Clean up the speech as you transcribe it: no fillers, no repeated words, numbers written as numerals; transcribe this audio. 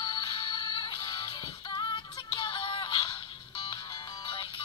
Getting back together. Like.